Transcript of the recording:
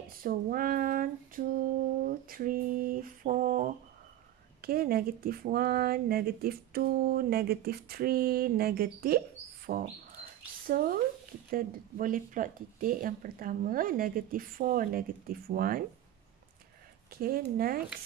So 1, 2, 3, 4. Okay, negative 1, negative 2, negative 3, negative 4. So, kita boleh plot titik yang pertama, negative 4, negative 1. Okay, next.